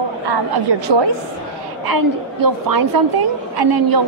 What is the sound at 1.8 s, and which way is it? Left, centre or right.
A woman's voice, right.